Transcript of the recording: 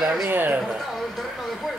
La mierda.